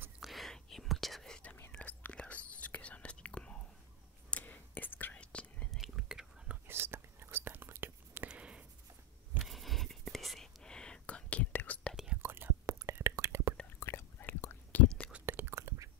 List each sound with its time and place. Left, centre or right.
0.2 s whispering: centre
5.7 s whispering: centre
6.7 s whispering: right
8.3 s writing: centre
9.4 s whispering: centre
12.2 s whispering: right
13.7 s whispering: left
14.7 s whispering: centre
15.2 s whispering: right